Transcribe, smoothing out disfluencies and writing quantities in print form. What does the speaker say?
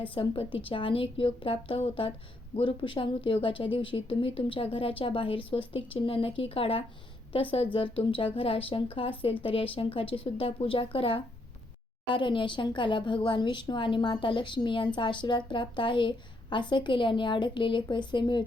संपत्तीचे अनेक योग प्राप्त होतात. गुरुपुष्यामृत योगाच्या दिवशी तुम्ही तुमच्या घराच्या बाहेर स्वस्तिक चिन्ह नक्की काढा. तसंच जर तुमच्या घरात शंख असेल तर या शंखाची सुद्धा पूजा करा, कारण या शंखाला भगवान विष्णू आणि माता लक्ष्मी यांचा आशीर्वाद प्राप्त आहे. असं केल्याने अडकलेले पैसे मिळतात.